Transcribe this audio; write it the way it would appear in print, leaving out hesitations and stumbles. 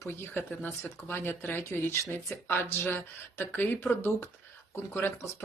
Поїхати на святкування третьої річниці, адже такий продукт конкурентно.